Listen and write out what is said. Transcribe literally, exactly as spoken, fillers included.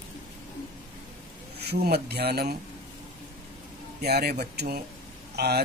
सुमध्याह्नम प्यारे बच्चों, आज।